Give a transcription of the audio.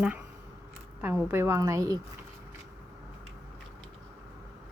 นะ ต่างหูไปวางไหนอีก